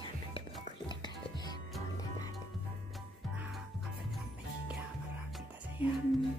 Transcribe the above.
അമ്മയ്ക്ക് ക്യാമറ എന്താ ചെയ്യാ?